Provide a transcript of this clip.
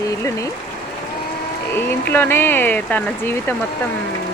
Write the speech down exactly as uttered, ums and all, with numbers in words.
ఈ ఇల్లుని. ఈ ఇంట్లోనే తన జీవితం మొత్తం.